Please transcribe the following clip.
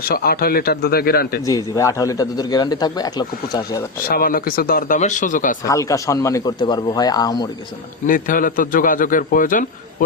18 litre দুধের guarantee. জি জি ভাই, 18 litre দুধের গ্যারান্টি থাকবে, 1,85,000 টাকা। সামান্য কিছু দরদামের সুযোগ আছে, হালকা সম্মানই করতে পারবো ভাই, আহামরি কিছু না। নিতে হলে তো যোগাযোগের প্রয়োজন।